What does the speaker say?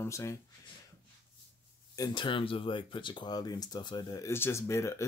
I'm saying? In terms of like picture quality and stuff like that, it's just better.